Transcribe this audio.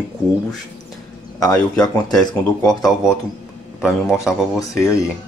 Cubos. Aí o que acontece quando eu cortar, eu volto pra me mostrar pra você aí.